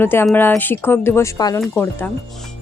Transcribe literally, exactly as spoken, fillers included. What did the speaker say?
আমরা শিক্ষক দিবস পালন করতাম।